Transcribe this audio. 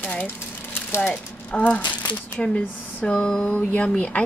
Guys, but oh, this trim is so yummy. I